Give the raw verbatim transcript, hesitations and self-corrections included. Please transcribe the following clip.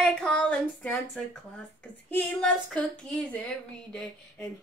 I call him Santa Claus, 'cause he loves cookies every day, and